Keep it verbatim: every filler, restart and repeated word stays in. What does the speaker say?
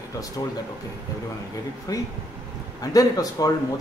It was told that okay, everyone will get it free. And then it was called Modi.